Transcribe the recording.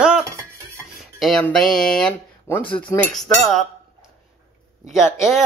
Up. And then once it's mixed up, you got